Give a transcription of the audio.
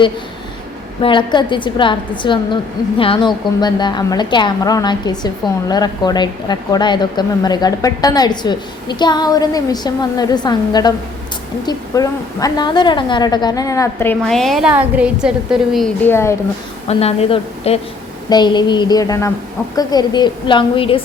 വിളക്ക് കത്തിച്ച് പ്രാർത്ഥിച്ച് വന്നു. ഞാൻ നോക്കുമ്പോൾ എന്താ, നമ്മൾ ക്യാമറ ഓണാക്കി വെച്ച് ഫോണിൽ റെക്കോർഡായതൊക്കെ മെമ്മറി കാർഡ് പെട്ടെന്ന് അടിച്ചു. എനിക്ക് ആ ഒരു നിമിഷം വന്നൊരു സങ്കടം എനിക്കിപ്പോഴും വല്ലാതൊരു ഇടങ്ങേറാട്ടോ. കാരണം ഞാൻ അത്രയും മേലെ ആഗ്രഹിച്ചെടുത്തൊരു വീഡിയോ ആയിരുന്നു. 1-ാം തീയതി തൊട്ട് ഡെയിലി വീഡിയോ ഇടണം ഒക്കെ കരുതി ലോങ് വീഡിയോസ്.